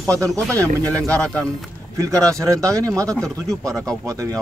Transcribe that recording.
Kabupaten kota yang menyelenggarakan pilkada serentak ini mata tertuju pada Kabupaten.